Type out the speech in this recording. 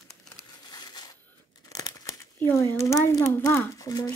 Joj, jel valjda ovako možda?